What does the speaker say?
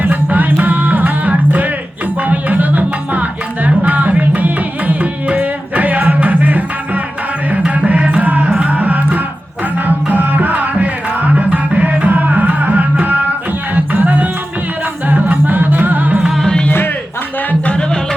எழுத்தாய் மாற்று இப்போ எழுதும் அம்மா இந்த நாவில் நீயே. கரகம் பிறந்ததம்மாதாயே அந்த கருவலூர்.